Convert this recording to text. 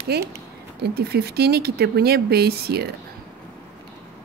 Okay, 2015 ni kita punya base year.